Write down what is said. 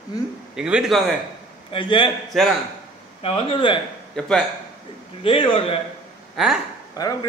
எங்கள் வீட்டுக்கு வாங்க. ஐயா. சேலம். நான் வந்துடுவேன். எப்போ? டெய்லி வருவேன். ஆ. வர.